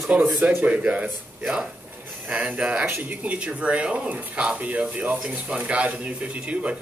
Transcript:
It's called a segue, guys. Yeah. And actually, you can get your very own copy of the All Things Fun Guide to the New 52 by